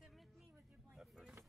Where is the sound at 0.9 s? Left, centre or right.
Centre.